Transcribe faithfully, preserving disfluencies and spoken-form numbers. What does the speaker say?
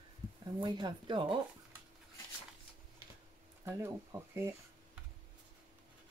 And we have got a little pocket.